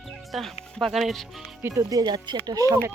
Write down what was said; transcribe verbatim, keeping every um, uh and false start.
তা বাগানের ভিতর দিয়ে যাচ্ছি, একটা সামনে।